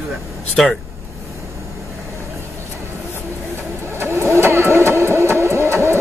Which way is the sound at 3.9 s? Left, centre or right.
Right.